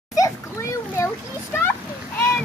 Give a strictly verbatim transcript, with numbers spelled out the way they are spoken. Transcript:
This is glue milky stuff, and